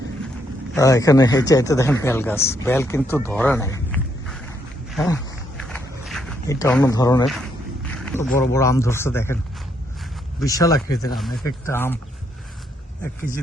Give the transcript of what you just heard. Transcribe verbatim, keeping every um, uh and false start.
এখানে এই যে এটা দেখেন বেল গাছ, বেল কিন্তু ধরে নাই। হ্যাঁ, এটা অন্য ধরনের বড় বড় আম ধরছে দেখেন, বিশাল আকৃতির আম, এক একটা আম এক কেজি।